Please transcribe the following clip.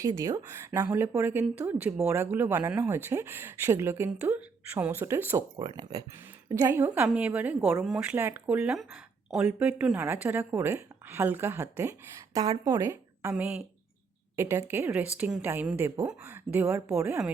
দিও, না হলে পরে কিন্তু যে বড়াগুলো বানানো হয়েছে সেগুলো কিন্তু সমস্তটাই সোক করে নেবে। যাই হোক, আমি এবারে গরম মশলা অ্যাড করলাম, অল্প একটু নাড়াচাড়া করে হালকা হাতে। তারপরে আমি এটাকে রেস্টিং টাইম দেব। দেওয়ার পরে আমি